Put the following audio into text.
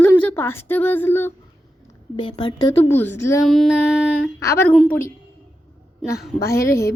যে 5টা বাজলো, ব্যাপারটা তো বুঝলাম না। আবার ঘুম পড়ি না, বাইরে।